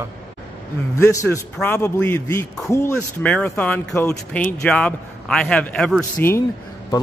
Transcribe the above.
This is probably the coolest Marathon coach paint job I have ever seen. But